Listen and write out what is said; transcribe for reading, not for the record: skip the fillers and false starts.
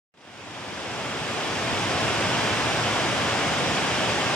(no speech)